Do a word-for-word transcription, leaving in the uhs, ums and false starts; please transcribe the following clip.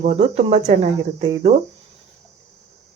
ತುಂಬ ಚೆನ್ನಾಗಿರುತ್ತೆ ಇದು.